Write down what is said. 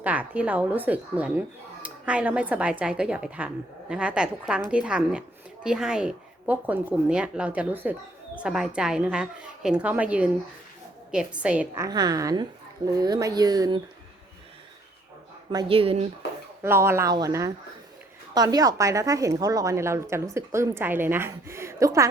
กาสที่เรารู้สึกเหมือน ให้แล้วไม่สบายใจก็อย่าไปทำนะคะ แต่ทุกครั้งที่ทำเนี่ยที่ให้พวกคนกลุ่มนี้เราจะรู้สึกสบายใจนะคะ เห็นเขามายืน เก็บเศษอาหาร หรือมายืน รอเราอะนะ ตอนที่ออกไปแล้วถ้าเห็นเขารอเนี่ยเราจะรู้สึกปลื้มใจเลยนะ ทุกครั้ง